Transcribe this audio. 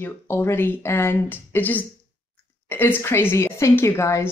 Already, and it's crazy. Thank you guys.